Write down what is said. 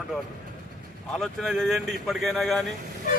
వాళ్ళు ఆలోచన చేయండి ఇప్పటికైనా కానీ.